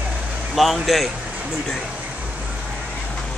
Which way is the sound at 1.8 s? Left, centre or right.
Centre.